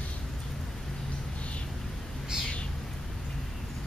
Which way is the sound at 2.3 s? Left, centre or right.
Right.